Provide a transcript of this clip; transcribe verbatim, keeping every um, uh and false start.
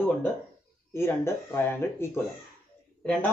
അതുകൊണ്ട് ഈ രണ്ട് ട്രയാങ്കിൾ ഈക്വൽ ആണ്. രണ്ടാം.